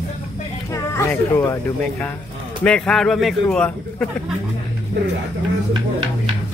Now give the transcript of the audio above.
แม่ครัวดูแม่ค้า แม่ค้าด้วยแม่ครัว